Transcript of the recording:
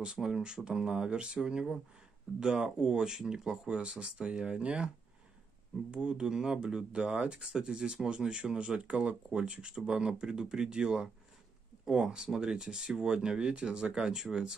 Посмотрим, что там на аверсе у него. Да, очень неплохое состояние. Буду наблюдать. Кстати, здесь можно еще нажать колокольчик, чтобы оно предупредило. О, смотрите, сегодня, видите, заканчивается.